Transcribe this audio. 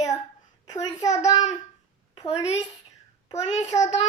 Polis adam, polis adam.